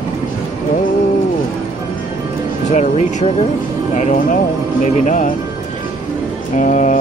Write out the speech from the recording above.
Oh, is that a retrigger? I don't know. Maybe not.